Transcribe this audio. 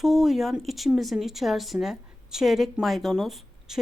Soğuyan içimizin içerisine çeyrek maydanoz,